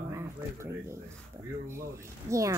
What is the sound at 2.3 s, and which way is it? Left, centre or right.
Speech, centre.